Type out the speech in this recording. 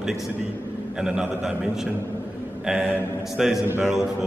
Complexity and another dimension, and it stays in barrel for